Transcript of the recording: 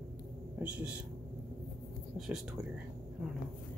It's just Twitter. I don't know.